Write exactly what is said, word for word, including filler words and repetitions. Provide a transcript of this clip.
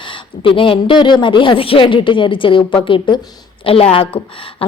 പിന്നെ എന്റെ ഒരു മര്യാദയ്ക്ക് വേണ്ടിയിട്ട് ഞാൻ ചെറിയ ഉപ്പൊക്കെ ഇട്ട് എല്ലാം ആക്കും.